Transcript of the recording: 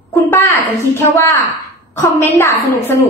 คุณป้าอาจจะคิดแค่ว่าคอมเมนต์ด่าสนุกสนุก